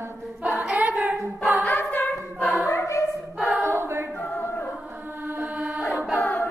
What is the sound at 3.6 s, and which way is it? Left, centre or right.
Choir, right.